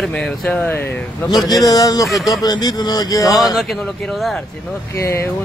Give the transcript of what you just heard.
O sea, no quiere dar lo que tú aprendiste, no lo quiere dar. No, no es que no lo quiero dar, sino que